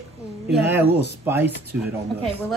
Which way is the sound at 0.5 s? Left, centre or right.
Centre.